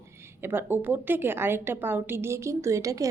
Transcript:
এবার ওপর থেকে আরেকটা পাউরুটি দিয়ে কিন্তু এটাকে।